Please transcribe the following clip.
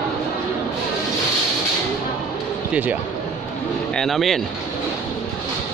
谢谢。And I'm in.